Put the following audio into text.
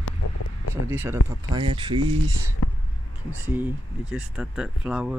So these are the papaya trees. You can see they just started flower.